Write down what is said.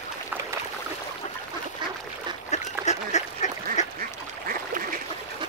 (no speech)